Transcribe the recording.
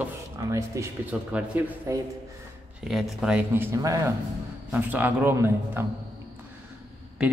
Она из 1500 квартир стоит. Я этот проект не снимаю, потому что огромный там.